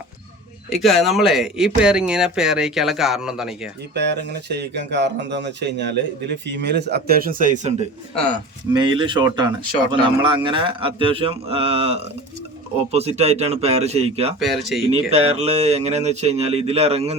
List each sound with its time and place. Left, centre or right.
0.7 s speech: centre
3.9 s speech: right
14.3 s speech: centre
15.1 s speech: right